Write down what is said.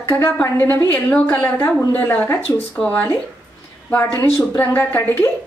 చక్కగా పండినవి ఎల్లో కలర్గా ఉండేలాగా చూసుకోవాలి. వాటిని శుభ్రంగా కడిగి.